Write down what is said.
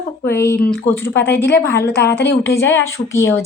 এই কচুর পাতায় দিলে ভালো তাড়াতাড়ি উঠে যায় আর শুকিয়েও।